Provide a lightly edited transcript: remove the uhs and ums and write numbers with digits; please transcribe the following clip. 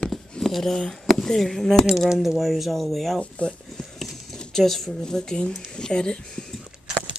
But there, I'm not going to run the wires all the way out, but just for looking at it.